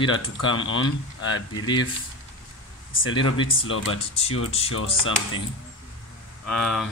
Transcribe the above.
To come on, I believe it's a little bit slow, but it should show something.